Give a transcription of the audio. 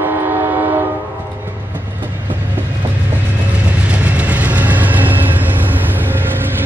(no speech)